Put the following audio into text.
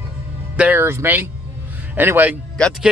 There's me. Anyway, got the